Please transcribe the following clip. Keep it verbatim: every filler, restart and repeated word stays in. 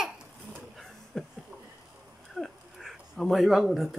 あんま言わんごだった。